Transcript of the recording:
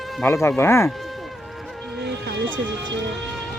ভালো থাকবো, হ্যাঁ। কালী সেজেছে।